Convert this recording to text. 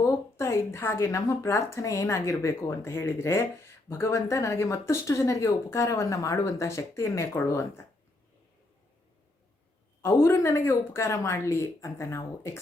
ಹೋಗ್ತಾ ಇದ್ದ ಹಾಗೆ ನಮ್ಮ ಪ್ರಾರ್ಥನೆ ಏನಾಗಿರಬೇಕು ಅಂತ ಹೇಳಿದರೆ, ಭಗವಂತ ನನಗೆ ಮತ್ತಷ್ಟು ಜನರಿಗೆ ಉಪಕಾರವನ್ನು ಮಾಡುವಂಥ ಶಕ್ತಿಯನ್ನೇ ಕೊಡು ಅಂತ, ಅವರು ನನಗೆ ಉಪಕಾರ ಮಾಡಲಿ ಅಂತ ನಾವು.